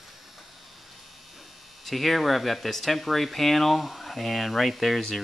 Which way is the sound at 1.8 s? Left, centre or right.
Centre.